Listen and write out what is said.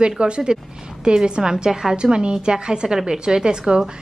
Wait गर्छु, त्यही बेलासम्म हामी चिया खान्छौँ अनि चिया खाइसकेर भेट्छु है त। यसको।